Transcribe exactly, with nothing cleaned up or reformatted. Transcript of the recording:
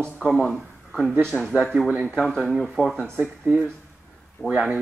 Common conditions that you will encounter in your fourth and sixth years. ويعني.